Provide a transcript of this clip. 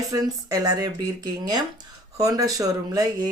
Friends, எல்லோரும் எப்படி இருக்கீங்க? ஹோண்டா ஷோரூமில்.